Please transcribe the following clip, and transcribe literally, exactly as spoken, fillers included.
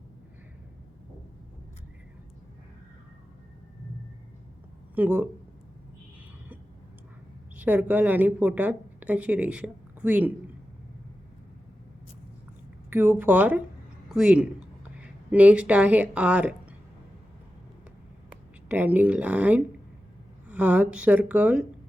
गो circle आणि पोटात अशी रेषा. Queen, Q for queen. Next आहे R, standing line, half circle.